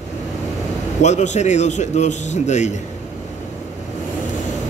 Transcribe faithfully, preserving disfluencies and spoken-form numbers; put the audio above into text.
Cuatro series y dos, dos sentadillas.